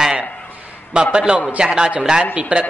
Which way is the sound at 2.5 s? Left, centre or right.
Right.